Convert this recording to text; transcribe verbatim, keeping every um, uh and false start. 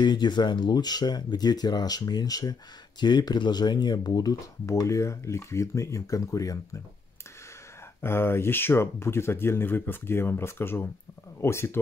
Дизайн лучше, где тираж меньше, те и предложения будут более ликвидны и конкурентны. Еще будет отдельный выпуск, где я вам расскажу о ситуации.